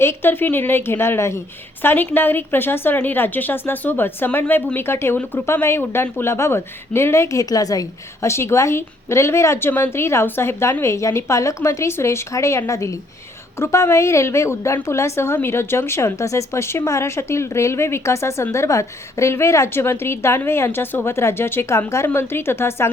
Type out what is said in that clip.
एकतर्फी निर्णय घेणार नाही. स्थानिक नागरिक, प्रशासन आणि राज्य शासनासोबत समन्वय भूमिका ठेवून कृपामाई उड्डाणपुलाबाबत निर्णय घेतला जाईल, अशी ग्वाही रेल्वे राज्यमंत्री रावसाहेब दानवे यांनी पालकमंत्री सुरेश खाडे यांना दिली. कृपामाई रेल्वे उड्डाणपुलासह मिरज जंक्शन तसेच पश्चिम महाराष्ट्रातील रेल्वे विकासासंदर्भात रेल्वे राज्यमंत्री दानवे यांच्यासोबत राज्याचे कामगार मंत्री तथा सांगली.